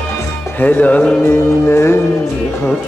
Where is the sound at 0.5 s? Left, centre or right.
Left.